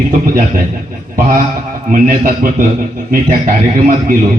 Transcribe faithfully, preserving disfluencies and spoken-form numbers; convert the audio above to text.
खूप जात आहे. पहा, म्हणण्याचं तात्पर्य, मी त्या कार्यक्रमात गेलो.